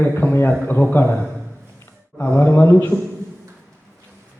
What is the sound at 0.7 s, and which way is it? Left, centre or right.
Speech, left.